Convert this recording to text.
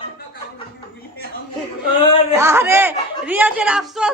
আরে রিয়াজের আফসোস।